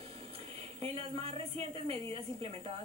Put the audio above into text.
En las más recientes medidas implementadas